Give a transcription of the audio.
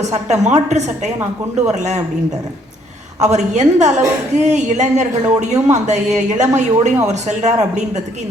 சட்டை, மாற்று சட்டையை நான் கொண்டு வரல அப்படின்றாரு. அவர் எந்த அளவுக்கு இளைஞர்களோடையும் அந்த இளமையோடையும் அவர் செல்றார் அப்படின்றதுக்கு.